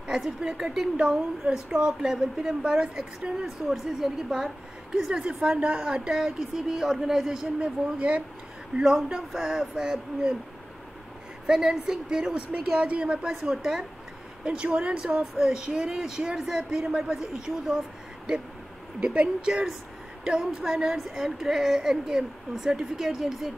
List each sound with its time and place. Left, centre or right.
0.1 s speech: centre
3.4 s speech: centre
5.6 s a woman's voice: right
6.1 s speech: centre
7.6 s a woman's voice: right
8.7 s speech: centre
11.4 s speech: centre
12.7 s a woman's voice: right; by 13.8 s centre
14.4 s speech: centre
18.9 s a woman's voice: right; by 23.5 s centre